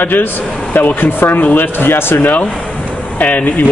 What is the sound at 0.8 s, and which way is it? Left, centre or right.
Speech, left.